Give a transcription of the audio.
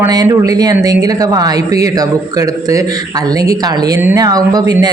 പോണേന്റെ ഉള്ളിൽ എന്തെങ്കിലുമൊക്കെ വായിപ്പിക്കും കേട്ടോ ബുക്കെടുത്ത്. അല്ലെങ്കിൽ കളി തന്നെ ആവുമ്പോൾ പിന്നെ.